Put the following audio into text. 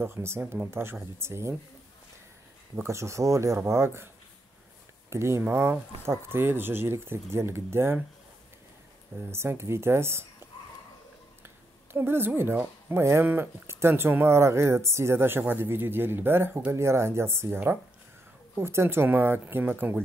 50 18 91. كما كتشوفوا les airbags، clima، tactile، زجاج électrique ديال القدام، 5 vitesses، طوموبيله زوينة. المهم حتى نتوما راه غير هاد السيد هذا شاف واحد الفيديو ديالي البارح وقال لي راه عندي هاد السيارة، وحتى نتوما كما كنقول.